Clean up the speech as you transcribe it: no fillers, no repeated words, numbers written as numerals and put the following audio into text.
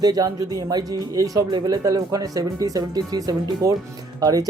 যান যদি এমআইজি এই সব লেভেলে, তাহলে ওখানে 70, 73, 74 আর।